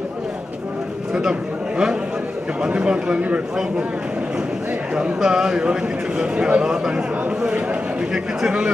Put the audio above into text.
చేద్దాం. ఇక మంది మాటలన్నీ పెట్టుకోకూడదు. ఇదంతా ఎవరికి ఇచ్చిన అర్హత అని మీకు ఎక్కించారా?